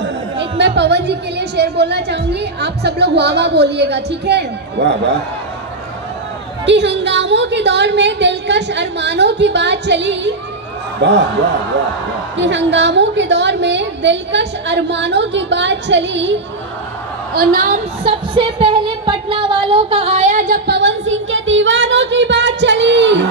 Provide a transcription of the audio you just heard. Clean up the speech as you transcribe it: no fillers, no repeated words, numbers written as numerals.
एक मैं पवन जी के लिए शेर बोलना चाहूंगी, आप सब लोग वाह वाह बोलिएगा, ठीक है? वाह वाह। कि हंगामों के दौर में दिलकश अरमानों की बात चली। वाह वाह वाह वाह। कि हंगामों के दौर में दिलकश अरमानों की बात चली और नाम सबसे पहले पटना वालों का आया जब पवन सिंह के दीवानों की बात चली।